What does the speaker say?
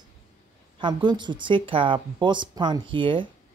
I'm going to take a bus pan here.